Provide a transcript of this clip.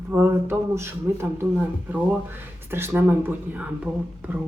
В тому, що ми там думаємо про страшне майбутнє або про.